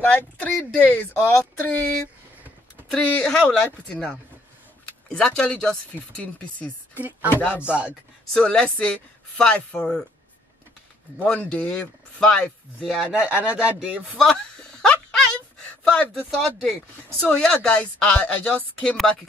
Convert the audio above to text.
Like 3 days or three, how will I put it now? It's actually just 15 pieces 3 in that bag. So let's say 5 for one day, 5 there, another day, 5 the third day. So yeah, guys, I just came back.